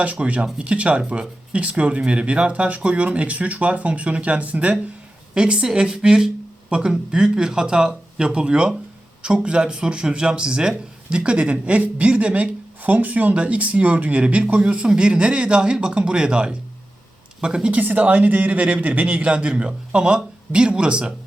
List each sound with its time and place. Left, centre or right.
0.0 s speech: right
5.3 s speech: centre